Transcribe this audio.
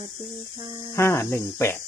518